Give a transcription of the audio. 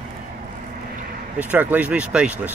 This truck leaves me speechless.